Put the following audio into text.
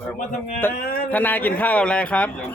มาทำงาน ทนายกินข้าวกับอะไรครับ